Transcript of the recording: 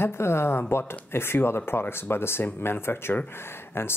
I have bought a few other products by the same manufacturer, and